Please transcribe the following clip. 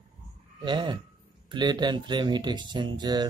Yeah, plate and frame heat exchanger.